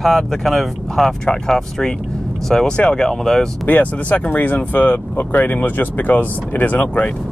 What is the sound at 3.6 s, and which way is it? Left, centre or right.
Speech, left.